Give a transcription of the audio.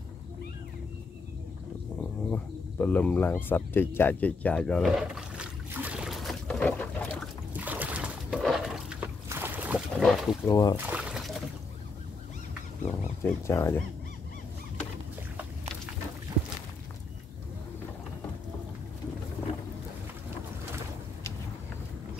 ព្រលឹមឡើងសត្វចេកចាចចេកចាចដល់ហើយ បុកក្បាលទូករចេកចាច។